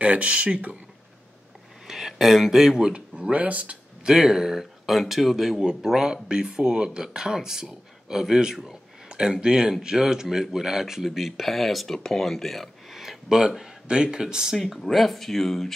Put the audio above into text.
At Shechem. And they would rest there until they were brought before the council of Israel. And then judgment would actually be passed upon them. But they could seek refuge.